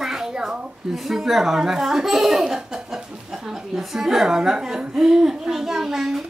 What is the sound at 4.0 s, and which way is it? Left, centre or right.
A child's voice, centre.